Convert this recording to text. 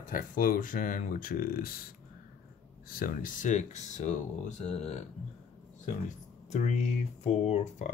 Typhlosion, which is 76. So what was it? 73, 4, 5.